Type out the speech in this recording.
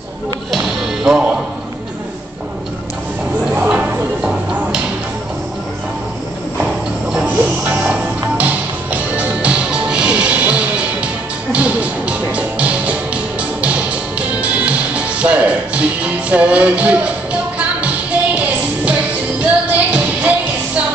Go on. 5, 6, 7, 8. So complicated. First you love, then you hate it.